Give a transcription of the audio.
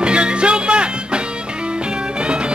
You're too much.